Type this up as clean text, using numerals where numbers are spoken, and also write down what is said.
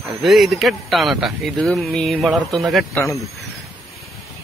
ഇത് കെട്ടാണ് കേട്ടാ. ഇത് മീൻ വളർത്തുന്ന കെട്ടാണിത്.